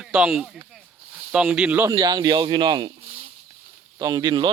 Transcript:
ต้องดิ้นรนอย่างเดียวพี่น้อง ต้องดิ้นรน